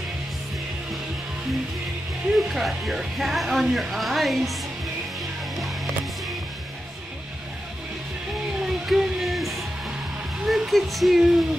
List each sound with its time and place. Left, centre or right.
2.3 s speech: centre
8.6 s music: centre
10.4 s speech: centre